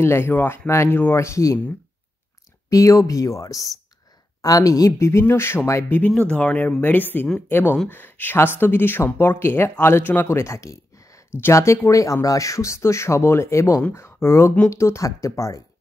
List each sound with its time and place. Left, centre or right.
0.0 s speech: left
1.2 s speech: left
2.7 s speech: left
6.1 s speech: centre
10.2 s a sound: left
11.4 s speech: left